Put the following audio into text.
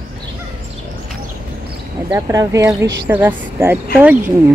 Aí dá pra ver a vista da cidade todinha.